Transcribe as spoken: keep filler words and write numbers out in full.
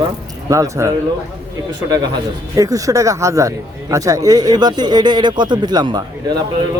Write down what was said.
লাল ছড়া। আপনার হলো একুশশো টাকা হাজার। একুশশো টাকা হাজার। আচ্ছা, এই এই বাতি এটা এটা কত ফিট লম্বা? এটা হলো আপনার হলো।